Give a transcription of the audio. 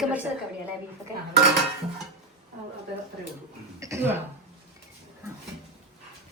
Chicken പൊരിച്ചതൊക്കെ എവിടെയല്ലേ, ബീഫൊക്കെ? അത് അത്രയേ ഉള്ളൂ. ഇത് വേണോ?